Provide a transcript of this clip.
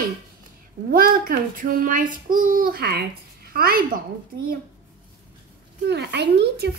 Welcome to my schoolhouse. Hi, Baldi. I need to